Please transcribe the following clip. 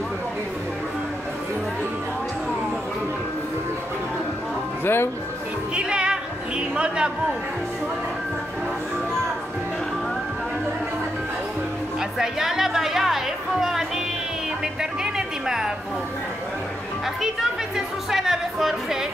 זהו. התחילה ללמוד אבוב. אז היה לה בעיה, איפה אני מתארגנת עם האבוב? הכי טוב אצל סוסנה וחורחה.